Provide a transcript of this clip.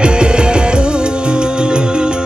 Terharu.